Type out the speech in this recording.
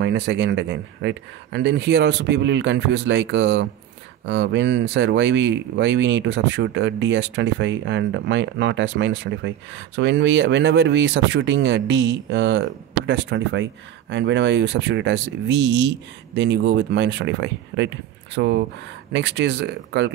Minus again and again, right? And then here also people will confuse like when sir why we need to substitute d as 25 and not as minus 25. So whenever we substituting d, put it as 25, and whenever you substitute it as v, then you go with minus 25, right? So next is